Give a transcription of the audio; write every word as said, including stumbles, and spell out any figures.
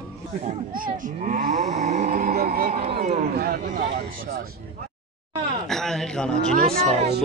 Ғанаҷино савдо.